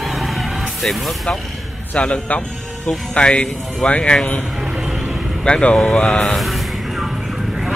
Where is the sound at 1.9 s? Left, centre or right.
Left.